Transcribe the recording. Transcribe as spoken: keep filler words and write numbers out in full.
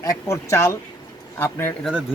এক পর চাল আপনার এটাতে।